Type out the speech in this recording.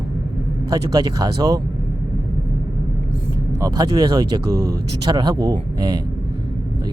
파주까지 가서 파주에서 이제 그 주차를 하고, 예.